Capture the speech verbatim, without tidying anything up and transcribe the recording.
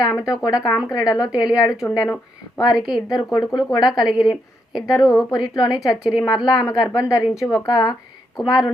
ఆమెతో కూడ కామక్రీడలలో తేలియాడుచుండెను. వారికి ఇద్దరు కొడుకులు కూడా కలిగిరి. ఇద్దరు పురిట్లోనే చచ్చిరి. మరల ఆమె గర్భం ధరించి ఒక కుమారుని.